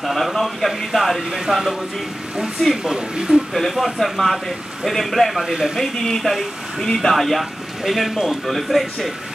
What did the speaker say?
L'aeronautica militare, diventando così un simbolo di tutte le forze armate ed emblema del Made in Italy in Italia e nel mondo. Le frecce